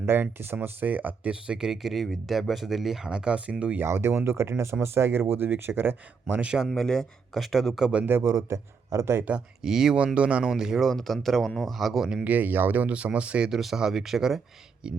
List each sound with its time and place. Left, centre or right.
0.0 s speech: right
1.3 s speech: centre
1.7 s speech: centre
3.8 s speech: right
6.4 s speech: centre
6.7 s speech: centre
8.0 s speech: right
9.6 s speech: centre
10.2 s speech: centre
10.5 s speech: centre
10.8 s speech: centre
12.2 s speech: right
13.5 s speech: centre